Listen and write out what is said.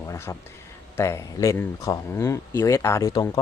นะครับ แต่เลนส์ของ EOS R โดยตรงก็